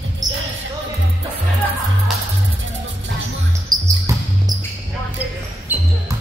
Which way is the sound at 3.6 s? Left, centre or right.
Centre.